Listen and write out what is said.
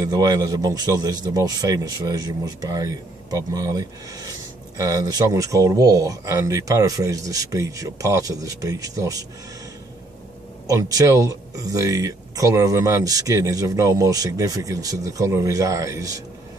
The Wailers, amongst others. The most famous version was by Bob Marley. The song was called War, and he paraphrased the speech, or part of the speech, thus: until the colour of a man's skin is of no more significance than the colour of his eyes,